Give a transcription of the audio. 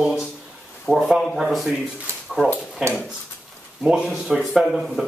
Who are found to have received corrupt payments. Motions to expel them from the